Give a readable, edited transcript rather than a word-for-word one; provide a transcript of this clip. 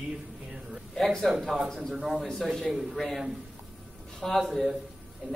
If you can. Exotoxins are normally associated with gram positive, and